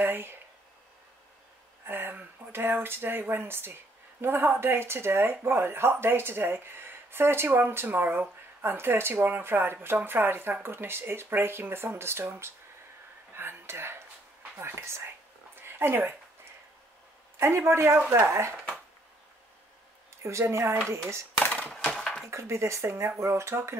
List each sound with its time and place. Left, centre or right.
0.0 s speech: right
1.9 s speech: right
13.3 s whispering: right
14.6 s speech: right
15.5 s dog: right
17.4 s speech: right
20.2 s speech: right
21.7 s coin: centre
22.3 s speech: right